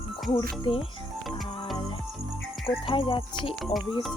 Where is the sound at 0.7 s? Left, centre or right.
Centre.